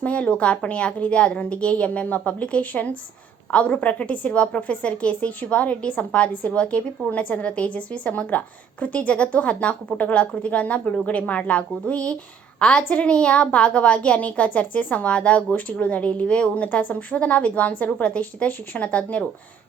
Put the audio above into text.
ಲೋಕಾರ್ಪಣೆಯಾಗಲಿದೆ. ಅದರೊಂದಿಗೆ MM publications ಅವರು ಪ್ರಕಟಿಸಿರುವ professor KC Shivareddy ಸಂಪಾದಿಸಿರುವ KP Purnachandra Tejasvi ಸಮಗ್ರ ಕೃತಿ ಜಗತ್ತು 14 ಪುಟಗಳ ಕೃತಿಗಳನ್ನು ಬಿಡುಗಡೆ ಮಾಡಲಾಗುವುದು. ಈ ಆಚರಣೆಯ ಭಾಗವಾಗಿ ಅನೇಕ ಚರ್ಚೆ, ಸಂವಾದ ಗೋಷ್ಠಿಗಳು ನಡೆಯಲಿವೆ. ಉನ್ನತ ಸಂಶೋಧನಾ ವಿದ್ವಾಂಸರು, ಪ್ರತಿಷ್ಠಿತ ಶಿಕ್ಷಣ ತಜ್ಞರು.